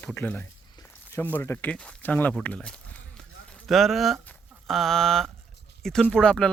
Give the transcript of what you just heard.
फुटलेला आहे, 100% चांगला फुटलेला आहे. तर इथून पुढं आपल्याला.